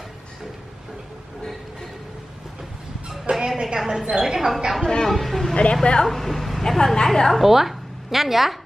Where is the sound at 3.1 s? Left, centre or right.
Centre.